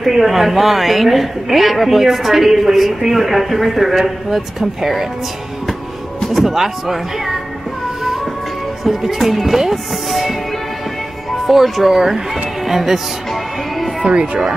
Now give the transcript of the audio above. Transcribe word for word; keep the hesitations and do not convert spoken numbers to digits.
Online. Wait, Rebel, it's taped. Waiting for you at customer service. Let's compare it. This is the last one. So it's between this four drawer and this three drawer.